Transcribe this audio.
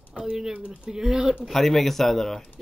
Oh, you're never going to figure it out. How do you make a sign, Lenore?